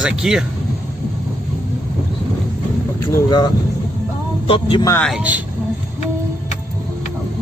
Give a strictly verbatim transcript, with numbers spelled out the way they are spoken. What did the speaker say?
Aqui. Olha que lugar top demais.